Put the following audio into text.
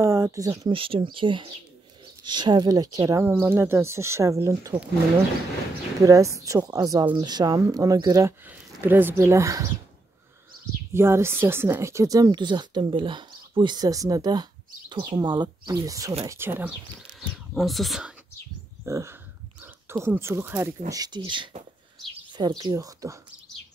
Düzəltmişdim ki, şəvil əkərəm, amma nədənsə şəvilin toxumunu biraz çox azalmışam. Ona görə biraz belə yarı hissəsinə əkəcəm, düzəltdim belə. Bu hissəsinə də toxum alıb bir sonra əkərəm. Onsuz toxumçuluq hər gün işləyir. Fərqi yoxdur.